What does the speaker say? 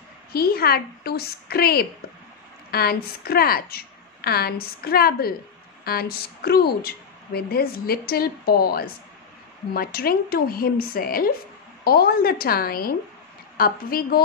He had to scrape and scratch and scrabble and scrooge with his little paws, muttering to himself all the time, "Up we go.